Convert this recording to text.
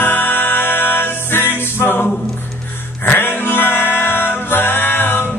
I see smoke and loud, loud.